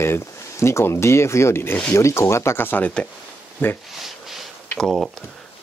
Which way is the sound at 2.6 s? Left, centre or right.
Left.